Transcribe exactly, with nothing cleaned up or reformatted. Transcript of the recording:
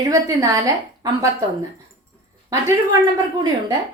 എഴുപത്തിനാല് അമ്പത്തൊന്ന്. മറ്റൊരു ഫോൺ നമ്പർ കൂടിയുണ്ട്.